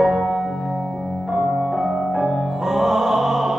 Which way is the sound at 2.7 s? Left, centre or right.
Centre.